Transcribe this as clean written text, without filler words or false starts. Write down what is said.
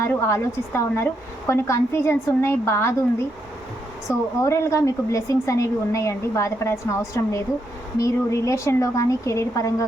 ఆలోచిస్తూ ఉన్నారు. కొన్ని కన్ఫ్యూజన్స్ ఉన్నాయి, బాధ ఉంది. సో ఓవరాల్గా మీకు బ్లెస్సింగ్స్ అనేవి ఉన్నాయండి, బాధపడాల్సిన అవసరం లేదు. మీరు రిలేషన్లో కానీ కెరీర్ పరంగా.